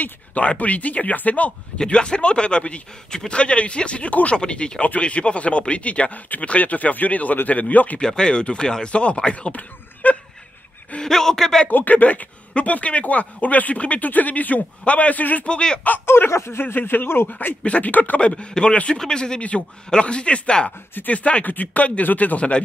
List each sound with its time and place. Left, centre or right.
0.0 s speech: left
1.8 s speech: left
4.8 s speech: left
8.0 s speech: left
9.5 s a sound: left
11.0 s a man's voice: centre
11.7 s speech: left
15.4 s speech: left
16.1 s speech: left
17.3 s speech: left
17.6 s speech: left
18.2 s speech: left